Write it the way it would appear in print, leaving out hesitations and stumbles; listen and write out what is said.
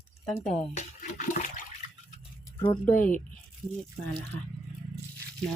ตั้งแต่ รดด้วยนี่มาแล้วค่ะ